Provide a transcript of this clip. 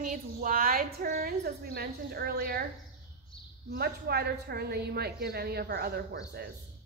Needs wide turns, as we mentioned earlier, much wider turn than you might give any of our other horses.